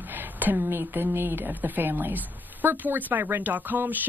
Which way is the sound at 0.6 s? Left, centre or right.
Right.